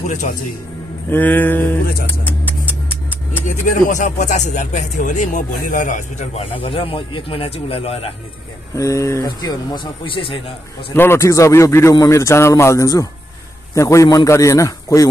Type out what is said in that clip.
पुरै चल्छ। ए पुरै चल्छ। यति बेर मसँग 50,000 पैसा थियो भने म भोलि लगेर हस्पिटल भर्ना गरेर म एक महिना चाहिँ उसलाई लगेर राख्ने थिएँ त्यहाँ। ए तर के भन्नु, मसँग पैसै छैन। ल ल ठिक छ, अब यो भिडियो म मेरो च्यानलमा हालिदिन्छु, त्यहाँ कोही मनकारी होइन कोही।